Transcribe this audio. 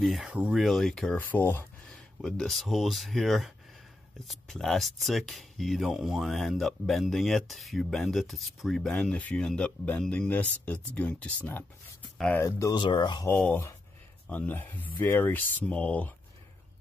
Be really careful with this hose here. It's plastic. You don't want to end up bending it. If you bend it, it's pre-bent. If you end up bending this, it's going to snap. Those are all on very small